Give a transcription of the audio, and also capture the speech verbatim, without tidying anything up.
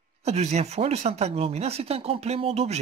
La deuxième fois, le syntagme nominal, c'est un complément d'objet.